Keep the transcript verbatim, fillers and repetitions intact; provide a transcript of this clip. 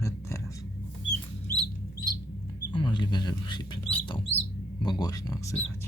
Teraz. No możliwe, że już się przedostał, bo głośno słychać.